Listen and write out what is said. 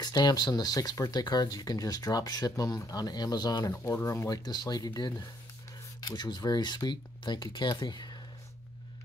Stamps and the 6 birthday cards, you can just drop ship them on Amazon and order them like this lady did, which was very sweet. Thank you, Kathy.